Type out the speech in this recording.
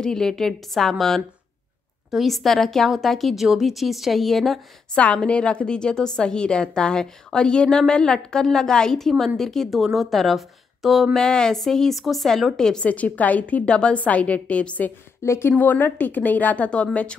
Related सामान। तो इस तरह क्या होता है कि जो भी चीज़ चाहिए ना सामने रख दीजिए तो सही रहता है। और ये ना मैं लटकन लगाई थी मंदिर की दोनों तरफ, तो मैं ऐसे ही इसको सेलो टेप से चिपकाई थी, double sided tape से, लेकिन वो ना टिक नहीं रहा था, तो अब मैं।